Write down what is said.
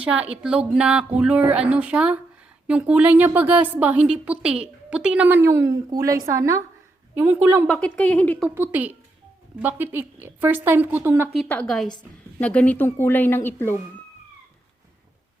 Siya, itlog na color, ano siya? Yung kulay niya ba guys ba, hindi puti. Puti naman yung kulay sana. Ewan ko lang, bakit kaya hindi to puti? Bakit, first time ko itong nakita guys, na ganitong kulay ng itlog.